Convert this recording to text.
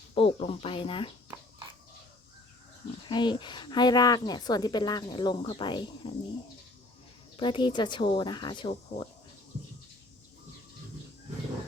ปลูกลงไปนะ ให้รากเนี่ย ส่วนที่เป็นรากเนี่ยลงเข้าไปแบบนี้ เพื่อที่จะโชว์นะคะ โชว์โพด